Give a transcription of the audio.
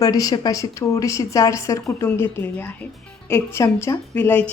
बडीशेप अशी थोडीशी जाडसर कुटून घेतलेली आहे. 1 चमचा विलायची.